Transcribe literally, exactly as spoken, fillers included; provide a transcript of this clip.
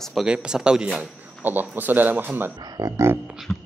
Sebagai peserta uji nyali. Allahumma sholli ala Muhammad. Terhadap.